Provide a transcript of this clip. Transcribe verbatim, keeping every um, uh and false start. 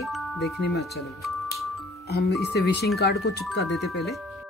देखने में अच्छा लगा। हम इसे विशिंग कार्ड को चिपका देते पहले।